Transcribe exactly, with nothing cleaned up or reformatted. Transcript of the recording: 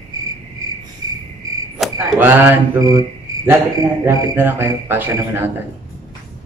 One, two, lapit na, lapit na lang kayo. Kasya naman ata.